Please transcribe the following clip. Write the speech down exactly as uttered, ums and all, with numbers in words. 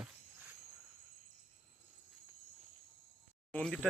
মন্দিরটা।